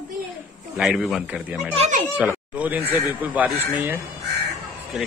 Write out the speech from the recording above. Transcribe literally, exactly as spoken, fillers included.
Light भी बंद कर दिया मैडम। चलो, दो दिन से बिल्कुल बारिश नहीं है।